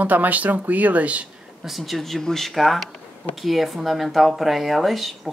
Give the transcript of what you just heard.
Estar mais tranquilas no sentido de buscar o que é fundamental para elas.